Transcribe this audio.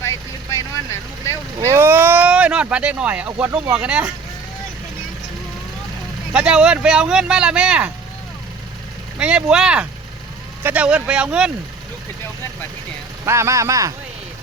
ไปตื่นไปนอนน่ะ ลุกเร็ว ลุกเร็ว โอ้ย นอนปานเด็กน้อย เอาขวดนมออกกันเนี่ย เขาเจ้าเอิ้นไปเอาเงินมาละแม่ แม่ยายบัว เขาเจ้าเอิ้นไปเอาเงิน ลุกขึ้นไปเอาเงินบัดนี้เนี่ย มา มา มา โอ้ย